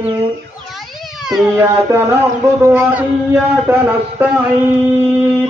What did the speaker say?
إياك نعبد وإياك نستعين.